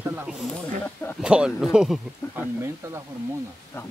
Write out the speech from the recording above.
Las hormonas. Boludo. Aumenta las hormonas.